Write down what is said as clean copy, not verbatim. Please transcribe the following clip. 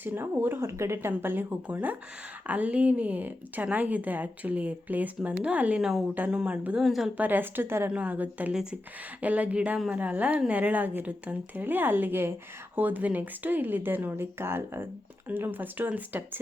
ನಾವು ಊರು ಹೊರಗಡೆ ಟೆಂಪಲ್ಲಿಗೆ ಹೋಗೋಣ. ಅಲ್ಲಿ ಚೆನ್ನಾಗಿದೆ ಆ್ಯಕ್ಚುಲಿ ಪ್ಲೇಸ್ ಬಂದು. ಅಲ್ಲಿ ನಾವು ಊಟನೂ ಮಾಡ್ಬೋದು, ಒಂದು ಸ್ವಲ್ಪ ರೆಸ್ಟ್ ಥರನೂ ಆಗುತ್ತೆ. ಅಲ್ಲಿ ಎಲ್ಲ ಗಿಡ ಮರ ಎಲ್ಲ ನೆರಳಾಗಿರುತ್ತೆ ಅಂಥೇಳಿ ಅಲ್ಲಿಗೆ ಹೋದ್ವಿ. ನೆಕ್ಸ್ಟು ಇಲ್ಲಿದೆ ನೋಡಿ ಕಾಲು, ಅಂದ್ರೆ ಫಸ್ಟು ಒಂದು ಸ್ಟೆಪ್ಸ್.